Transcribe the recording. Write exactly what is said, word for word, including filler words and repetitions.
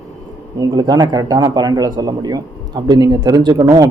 உங்களுக்கான கரெக்டான பலன்களை சொல்ல முடியும். அப்படி நீங்கள் தெரிஞ்சுக்கணும்.